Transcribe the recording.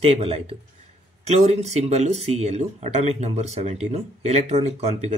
Stable ಆಯಿತು. Chlorine symbol Cl, atomic number 17, electronic configuration.